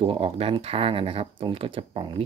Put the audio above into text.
ตัวออกด้านข้างนะครับ ตรงนี้ก็จะป่องนิด